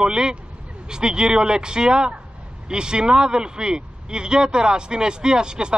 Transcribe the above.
Στην κυριολεξία, οι συνάδελφοι, ιδιαίτερα στην εστίαση και στα